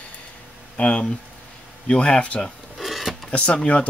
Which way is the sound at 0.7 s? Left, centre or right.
Left.